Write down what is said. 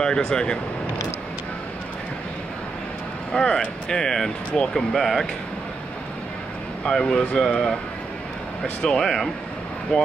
Back in a second. All right, and welcome back. I still am.